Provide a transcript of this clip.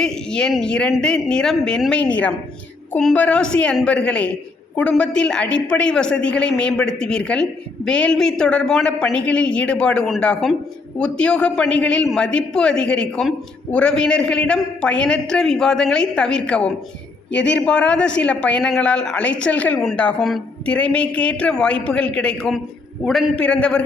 எண் 2, நிறம் வெண்மை நிறம். கும்பராசி அன்பர்களே, குடும்பத்தில் அடிப்படை வசதிகளை மேம்படுத்துவீர்கள். வேள்வி தொடர்பான பணிகளில் ஈடுபாடு உண்டாகும். உத்தியோக பணிகளில் மதிப்பு அதிகரிக்கும். உறவினர்களிடம் பயனற்ற விவாதங்களை தவிர்க்கவும். எதிர்பாராத சில பயணங்களால் அலைச்சல்கள் உண்டாகும். திறமைக்கேற்ற வாய்ப்புகள் கிடைக்கும். உடன் பிறந்தவர்கள்.